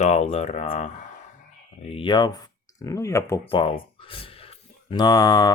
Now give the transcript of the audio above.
Талера. Ну, я попав. На